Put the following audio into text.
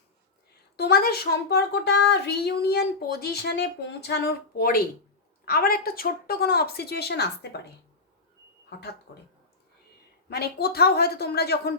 তোমাদের সম্পর্কটা রিইউনিয়ন পজিশনে পৌঁছানোর পরে আবার একটা ছোট্ট কোনো অফ সিচুয়েশন আসতে পারে হঠাৎ করে, মানে কোথাও হয়তো তোমরা যখন